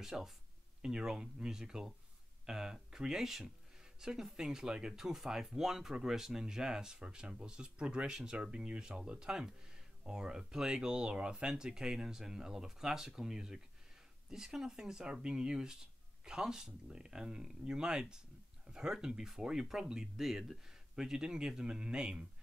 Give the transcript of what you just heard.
Yourself in your own musical creation. Certain things like a 2-5-1 progression in jazz, for example, those progressions are being used all the time, or a plagal or authentic cadence in a lot of classical music. These kind of things are being used constantly, and you might have heard them before, you probably did, but you didn't give them a name.